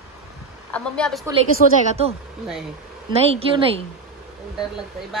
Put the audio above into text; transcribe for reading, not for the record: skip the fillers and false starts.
अब मम्मी आप इसको लेके सो जाएगा तो? नहीं। नहीं, क्यों नहीं? डर लगता है।